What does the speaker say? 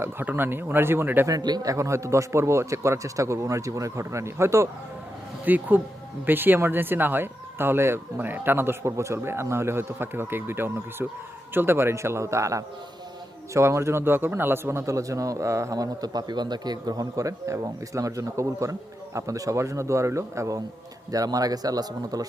ঘটনা নিয়ে ওনার জীবনে। ডেফিনেটলি এখন হয়তো 10 পর্ব চেক করার চেষ্টা করবো ওনার জীবনের ঘটনা নিয়ে। হয়তো যদি খুব বেশি এমার্জেন্সি না হয় তাহলে মানে টানা 10 পর্ব চলবে, আর না হলে হয়তো ফাঁকে ফাঁকে এক দুইটা অন্য কিছু চলতে পারে ইনশাআল্লাহ তাআলা। সবাই আমার জন্য দোয়া করবেন, আল্লাহ সুবহানাহু ওয়া তাআলা যেন আমার মতো পাপী বান্দাকে গ্রহণ করেন এবং ইসলামের জন্য কবুল করেন। আপনাদের সবার জন্য দোয়া রইল এবং যারা মারা গেছে আল্লাহ সুবহানাহু ওয়া তাআলা।